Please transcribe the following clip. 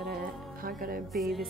I gotta be the